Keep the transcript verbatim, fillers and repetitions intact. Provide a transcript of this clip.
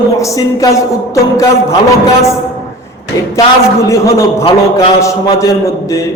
মুহসিন কাজ, উত্তম কাজ, ভালো কাজ। এই কাজগুলি হলো ভালো কাজ সমাজের মধ্যে।